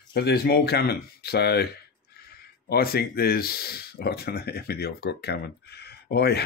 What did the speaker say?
But there's more coming. So I think there's, I don't know how many I've got coming. I